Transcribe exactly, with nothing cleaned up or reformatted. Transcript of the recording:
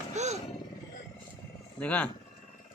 देखा।